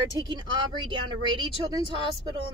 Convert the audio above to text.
We're taking Aubrey down to Rady Children's Hospital.